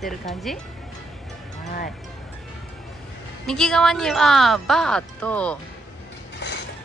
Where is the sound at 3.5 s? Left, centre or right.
Centre.